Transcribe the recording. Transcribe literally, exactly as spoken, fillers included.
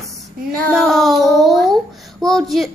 No. No. We'll ju-